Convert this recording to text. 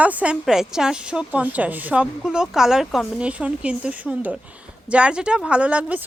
Same price 450। সবগুলো colour combination কিন্তু সুন্দর। যার যেটা ভালো লাগবে।